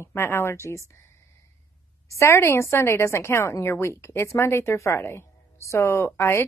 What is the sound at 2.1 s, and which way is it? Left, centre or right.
A woman's voice, left.